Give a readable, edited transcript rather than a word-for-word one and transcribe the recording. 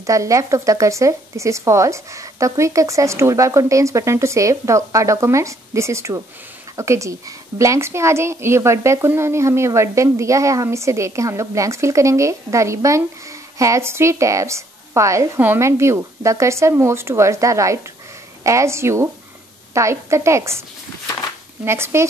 The left of the cursor, this is false. The quick access toolbar contains button to save documents, this is true. Okay ji, blanks में आ जाएं। ये word bank उन्होंने हमें word bank दिया है, हम इससे देख के हम लोग ब्लैंक्स फिल करेंगे। The ribbon has three tabs, file, home and view. The cursor moves towards the right as you type the text. Next page.